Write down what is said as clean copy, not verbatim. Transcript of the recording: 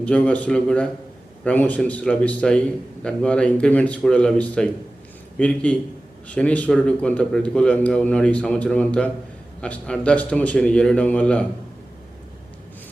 ఉద్యోగస్తులకు కూడా ప్రమోషన్స్ లభిస్తాయి. తద్వారా ఇంక్రిమెంట్స్ కూడా లభిస్తాయి. వీరికి శనీశ్వరుడు కొంత ప్రతికూలంగా ఉన్నాడు ఈ సంవత్సరం అంతా. అర్ధాష్టమ శని జరగడం వల్ల.